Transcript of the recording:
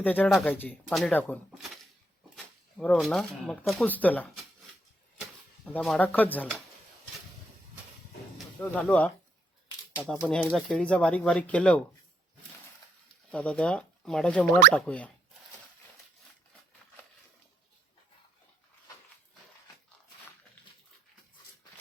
त्याच्यावर टाकायची पाणी टाकून, बरोबर ना? मग त्या कुजतला. आता माडा खत झाला, तो झालो हा. आता आपण ह्या एकदा केळीचा बारीक बारीक केलं, तर आता त्या माडाच्या मुळात टाकूया.